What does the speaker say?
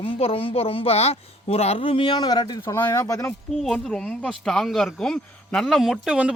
ரொம்ப ரொம்ப ரொம்ப ஒரு அருமையான வெரைட்டின்னு சொல்லலாம். ஏன்னா பார்த்தீங்கன்னா பூ வந்து ரொம்ப ஸ்ட்ராங்காக இருக்கும். நல்ல மொட்டு வந்து.